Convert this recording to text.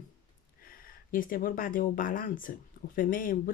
Este vorba de o balanță, o femeie în